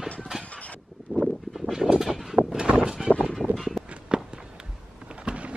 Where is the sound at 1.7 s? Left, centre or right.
Centre.